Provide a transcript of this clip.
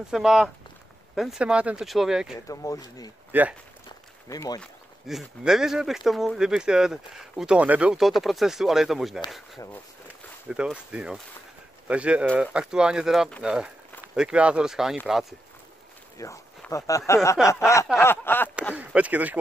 Ten se má tento člověk. Je to možný. Je. Mimoň. Nevěřil bych tomu, kdybych u toho nebyl, u tohoto procesu, ale je to možné. Je to ostrý, no. Takže aktuálně teda likvidátor schání práci. Jo. Počkej, trošku.